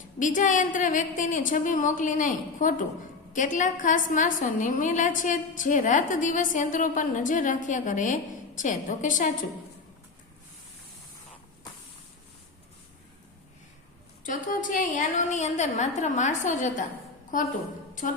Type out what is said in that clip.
બીજા યંત્રે વ્યક્તિની છબી મોકલી નહીં. ખોટું. કેટલાક ખાસ માણસો નિમેલા છે જે રાત દિવસ યંત્રો પર નજર રાખ્યા કરે છે. તો કે સાચું. ચોથો છે, યાનોની અંદર માત્ર માણસો જ હતા. ખોટું.